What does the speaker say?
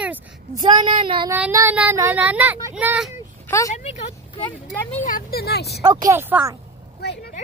Na na na na na na na na na. Huh? Let me go. Let me have the knife. Okay, fine. Wait.